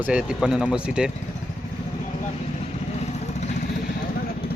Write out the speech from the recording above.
বসে আছে 53 নম্বর সিটে।